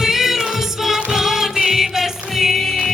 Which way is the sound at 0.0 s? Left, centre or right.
Centre.